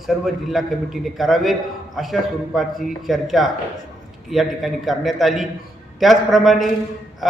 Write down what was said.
सर्व जिल्हा कमिटीने करावेत, अशा स्वरूपाची चर्चा या ठिकाणी करण्यात आली. त्याचप्रमाणे.